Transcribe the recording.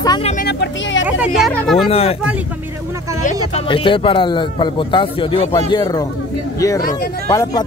Sandra Mena Portillo ya tiene hierro más una fólico, mire, una cada día. Este es para el potasio, digo, para el hierro. Hierro. Para el